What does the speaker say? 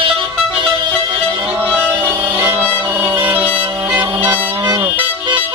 (no speech)